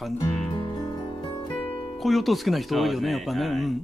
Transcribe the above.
こういう音好きな人多いよね、やっぱね。